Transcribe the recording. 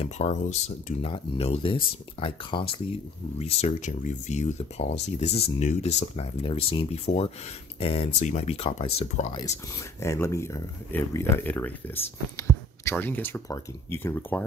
And ParHosts do not know this. I constantly research and review the policy. This is new. This is something I've never seen before. And so you might be caught by surprise. And let me reiterate this. Charging guests for parking. You can require